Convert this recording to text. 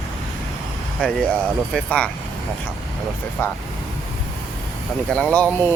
ไปรถไฟฟ้านะครับไปรถไฟฟ้า ตอนนี้กำลังรอหมู